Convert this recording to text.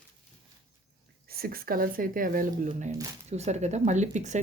Six colours అయితే available ఉన్నాయండి. చూసారు కదా, మళ్ళీ పిక్స్.